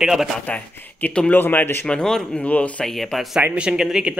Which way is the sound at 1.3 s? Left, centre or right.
Left.